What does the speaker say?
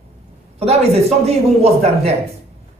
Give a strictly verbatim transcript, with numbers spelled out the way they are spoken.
So that means there's something even worse than death.